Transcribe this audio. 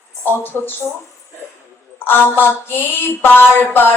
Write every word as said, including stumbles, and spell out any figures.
অথচ আমাকেই বারবার।